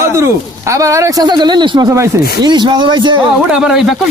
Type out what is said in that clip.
আবার আরেক চাচা গেলে ইলিশ মাছ পাইছে। ইলিশ মাছ পাইছে। হ্যাঁ, ওটা আবার ওই।